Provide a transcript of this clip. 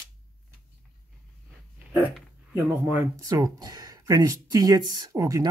Hier nochmal so, wenn ich die jetzt original